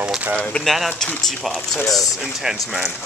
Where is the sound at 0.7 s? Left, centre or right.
Centre.